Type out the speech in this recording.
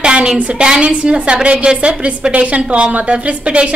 Tannins ని separate చేస్తే precipitation form అవుతుంది. ప్రిసిపిటేషన్.